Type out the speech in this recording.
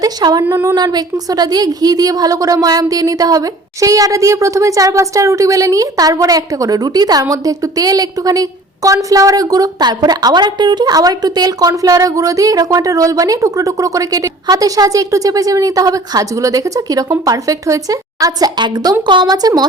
সামান্য নুন আর baking soda দিয়ে ঘি দিয়ে ভালো করে ময়াম দিয়ে নিতে হবে। সেই আটা দিয়ে প্রথমে 4-5টা রুটি বেলে নিয়ে তারপরে একটা করে রুটি, তার মধ্যে একটু তেল, একটুখানি কর্নফ্লাওয়ারের গুঁড়ো, তারপরে আবার একটা রুটি, আবার একটু তেল, কর্নফ্লাওয়ারের গুঁড়ো দিয়ে এরকম একটা রোল বানিয়ে টুকরো টুকরো করে কেটে হাতের সাহায্যে একটু চেপে চেপে নিতে হবে। খাঁজগুলো দেখেছো কিরকম পারফেক্ট হয়েছে? আচ্ছা, একদম কম আছে।